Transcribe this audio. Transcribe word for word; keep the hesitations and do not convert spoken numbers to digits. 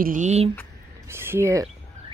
Все.